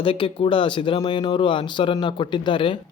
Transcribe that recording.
ಅದಕ್ಕೆ ಕೂಡ ಸಿದ್ದರಾಮಯ್ಯನವರು ಆನ್ಸರನ್ನು ಕೊಟ್ಟಿದ್ದಾರೆ.